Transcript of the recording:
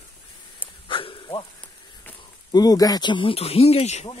O lugar aqui é muito rígido.